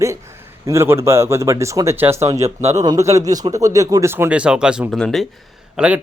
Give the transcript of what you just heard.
ఇందులో కొద్దిగా డిస్కౌంట్ చేస్తామని చెప్తున్నారు. రెండు కలిపి తీసుకుంటే కొద్దిగా ఎక్కువ డిస్కౌంట్ చేసే అవకాశం ఉంటుందండి. అలాగే.